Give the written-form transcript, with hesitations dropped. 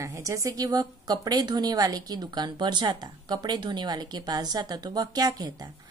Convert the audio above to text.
है। जैसे कि वह कपड़े धोने वाले की दुकान पर जाता, कपड़े धोने वाले के पास जाता तो वह क्या कहता?